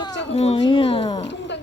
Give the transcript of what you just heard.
어, 이야.